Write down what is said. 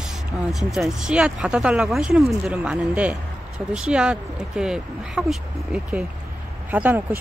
진짜 씨앗 받아달라고 하시는 분들은 많은데 저도 씨앗 이렇게 이렇게 받아놓고.